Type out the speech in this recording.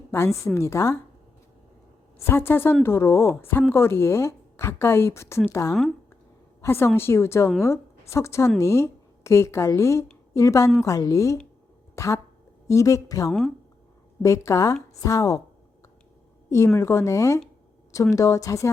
많습니다. 4차선 도로 삼거리에 가까이 붙은 땅, 화성시 우정읍 석천리 계획관리 일반관리 답 200평, 매가 4억. 이 물건에 좀 더 자세한